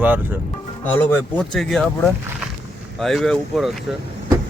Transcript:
વાર છે. હાલો ભાઈ, પહોંચી ગયા આપણે, હાઈવે ઉપર જ છે.